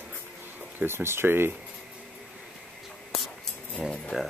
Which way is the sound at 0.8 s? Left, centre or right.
Right.